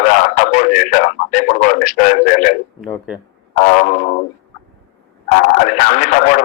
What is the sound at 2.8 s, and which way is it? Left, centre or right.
Speech, centre.